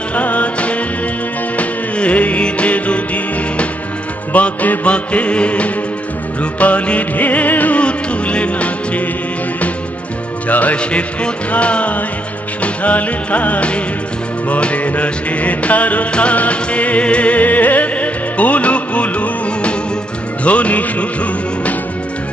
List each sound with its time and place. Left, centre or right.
0.1 s music: left
4.3 s music: left
7.8 s music: left
10.5 s music: left
10.8 s music: left